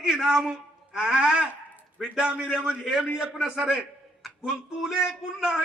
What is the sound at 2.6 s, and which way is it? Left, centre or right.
A man's voice, centre.